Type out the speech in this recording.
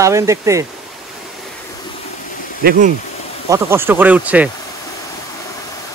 যাবেন দেখতে, দেখুন কত কষ্ট করে উঠছে।